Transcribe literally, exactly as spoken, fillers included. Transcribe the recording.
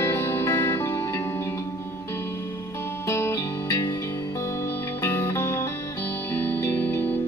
(no speech)